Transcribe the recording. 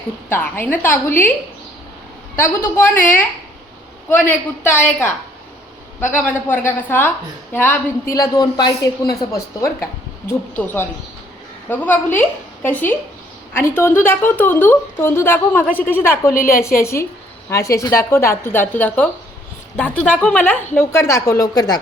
कुत्ता आहे ना तागुली? तागू, तू कोण आहे? कोण आहे? कुत्ता आहे का? बघा माझा पोरगा कसा ह्या भिंतीला दोन पाय टेकून असं बसतो बरं का, झोपतो सॉरी. बघू बाबुली कशी. आणि तोंदू दाखव, तोंदू, तोंदू दाखव. मगाशी कशी दाखवलेली, अशी अशी अशी अशी दाखव. दातू, दातू दाखव, दातू दाखव मला, लवकर दाखव, लवकर दाखव.